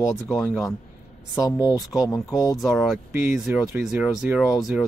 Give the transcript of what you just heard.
What's going on. Some most common codes are like P0300,